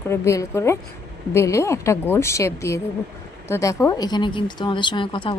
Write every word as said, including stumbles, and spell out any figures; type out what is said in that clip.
করে বেল করে বেলে একটা গোল শেপ দিয়ে দেবো। তো দেখো, এখানে কিন্তু তোমাদের সঙ্গে কথা।